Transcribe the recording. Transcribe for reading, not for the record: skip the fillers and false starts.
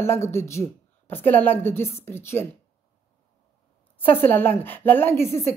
Langue de Dieu. Parce que la langue de Dieu, c'est spirituel. Ça, c'est la langue. La langue ici, c'est